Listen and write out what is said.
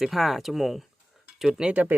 15 ชั่วโมง จุดนี้จะเป็น